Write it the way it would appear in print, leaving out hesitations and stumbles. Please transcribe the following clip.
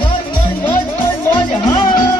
મોજ મોજ મોજ મોજ, હા.